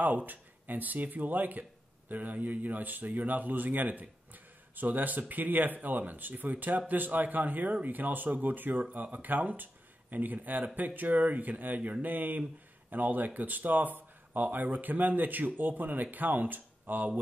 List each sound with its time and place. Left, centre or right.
0.0 s speech: right